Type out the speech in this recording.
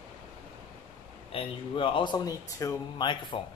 And you will also need two microphones.